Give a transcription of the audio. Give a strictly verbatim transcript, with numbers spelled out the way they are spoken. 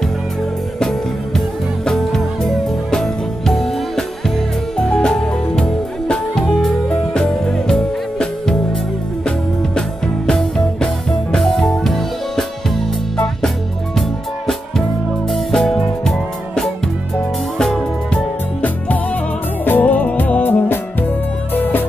Oh, oh.